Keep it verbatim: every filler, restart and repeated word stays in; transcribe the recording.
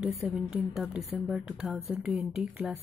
Seventeenth of December two thousand twenty, class.